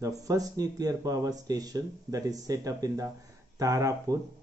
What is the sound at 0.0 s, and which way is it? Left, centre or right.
Speech, centre.